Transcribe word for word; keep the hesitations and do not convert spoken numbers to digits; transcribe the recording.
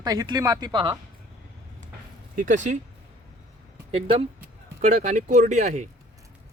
आता इथली माती पहा, ही कशी एकदम कडक आणि कोरडी आहे.